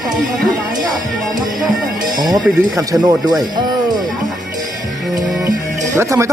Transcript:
อ๋อ ไปดูที่คำชะโนดด้วย เออ แล้วทำไม